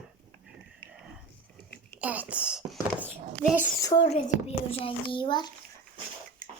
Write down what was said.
Evet. Ve şöyle de bir özelliği var.